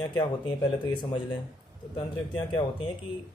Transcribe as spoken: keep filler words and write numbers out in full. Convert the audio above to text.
क्या होती हैं पहले तो ये समझ लें। तो तंत्र युक्तियाँ क्या होती हैं कि।